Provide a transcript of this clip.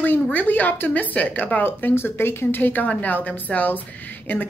Feeling really optimistic about things that they can take on now themselves in the